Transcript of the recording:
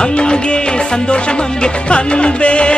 அங்கே சந்தோஷம் அங்கே அன்பே.